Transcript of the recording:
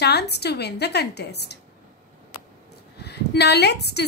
Chance to win the contest. Now let's